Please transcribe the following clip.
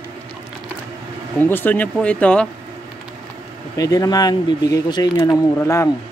Kung gusto niyo po ito, pwede naman bibigay ko sa inyo ng mura lang.